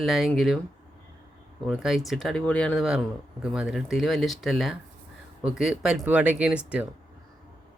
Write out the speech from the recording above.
എങ്കിലും ഓൾ കഴിച്ചിട്ട് അടിപൊളിയാണെന്ന് പറഞ്ഞു. ഓൾക്ക് മധുരം ഇട്ടതിൽ വലിയ ഇഷ്ടമല്ല. ഓൾക്ക് പരിപ്പ് വടയൊക്കെയാണ് ഇഷ്ടം.